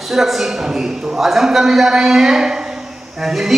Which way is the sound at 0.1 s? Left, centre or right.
Centre.